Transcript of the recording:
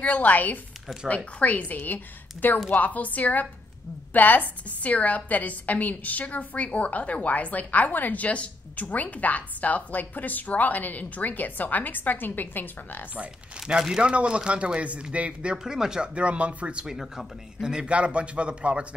Your life. That's right. Like crazy. Their waffle syrup, best syrup that is, I mean, sugar-free or otherwise. Like, I want to just drink that stuff, like put a straw in it and drink it. So I'm expecting big things from this. Right. Now, if you don't know what Lakanto is, they're pretty much they're a monk fruit sweetener company, and they've got a bunch of other products.